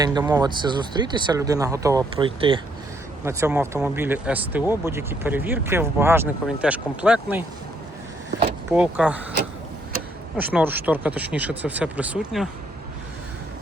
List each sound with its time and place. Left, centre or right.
0.0 s speech: centre
8.7 s speech: centre
10.3 s speech: centre